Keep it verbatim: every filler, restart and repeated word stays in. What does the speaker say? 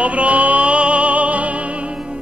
Habrá.